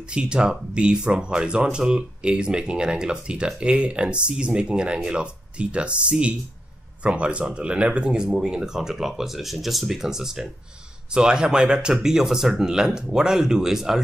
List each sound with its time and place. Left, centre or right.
0.0 s speech: centre
8.3 s speech: centre